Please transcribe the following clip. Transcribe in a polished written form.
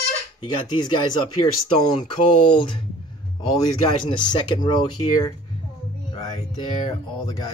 You got these guys up here, Stone Cold. All these guys in the second row here. Right there. All the guys.